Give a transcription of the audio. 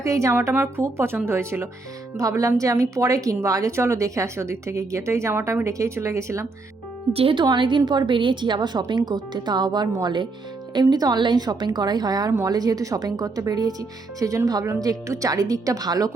এই জামাটা আমার খুব পছন্দ হয়েছিল, ভাবলাম যে আমি পরে কিনবো, আগে চলো দেখে আসি ওদিক থেকে গিয়ে। তো এই জামাটা আমি রেখেই চলে গেছিলাম। যেহেতু অনেকদিন পর বেরিয়েছি আবার শপিং করতে, তাও আবার মলে। এমনি তো অনলাইন শপিং করাই হয়, আর মলে যেহেতু শপিং করতে বেরিয়েছি সেই জন্য ভাবলাম যে একটু চারিদিকটা ভালো।